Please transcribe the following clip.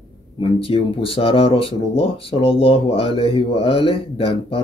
Mencium pusara Rasulullah Shallallahu Alaihi dan.